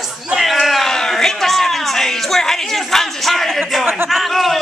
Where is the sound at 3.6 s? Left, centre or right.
Centre.